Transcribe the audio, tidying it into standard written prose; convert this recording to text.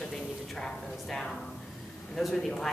They need to track those down. And those are the Ohio.